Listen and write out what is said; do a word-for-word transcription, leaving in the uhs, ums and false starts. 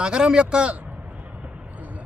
నగరం యొక్క.